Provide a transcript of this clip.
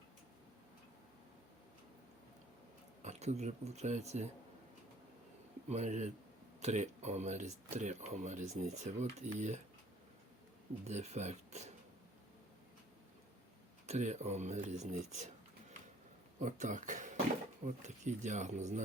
А тут вже виходить майже 3 Ома, 3 Ома різниця. От і є дефект. 3 Оми різниця. Отак. От такий діагноз.